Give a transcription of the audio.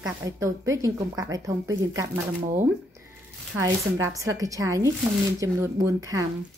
កាត់ឲ្យតូចពេក យើងកុំកាត់ឲ្យធំពេក យើងកាត់មកល្មម។ ហើយសម្រាប់ស្លឹកគីឆាយនេះខ្ញុំមានចំនួន4ខាំ។